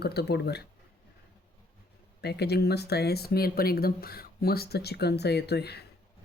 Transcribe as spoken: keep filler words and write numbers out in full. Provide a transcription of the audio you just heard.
करतो पोटभर. पॅकेजिंग मस्त आहे, स्मेल पण एकदम मस्त चिकनचा येतोय.